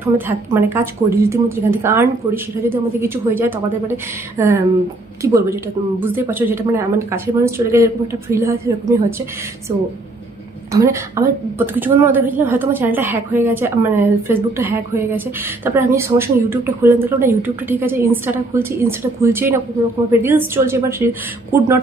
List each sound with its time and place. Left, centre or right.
0.0 s a woman's voice: centre
10.7 s a woman's voice: centre